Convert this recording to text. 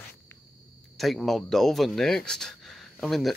Take Moldova next. I mean,